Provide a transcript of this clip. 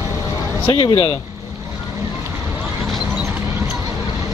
Sige, bilala.